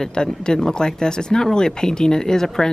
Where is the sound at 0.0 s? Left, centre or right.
Centre.